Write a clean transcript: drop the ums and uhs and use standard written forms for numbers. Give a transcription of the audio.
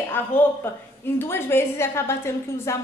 A roupa em duas vezes e acabar tendo que usar.